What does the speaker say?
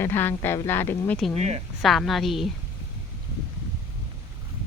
ดินทางแต่เวลาดึงไม่ถึง 3 นาที